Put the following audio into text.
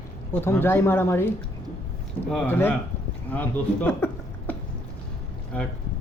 প্রথম যাই মারামারি। হ্যাঁ, আমার দোস্ত এক।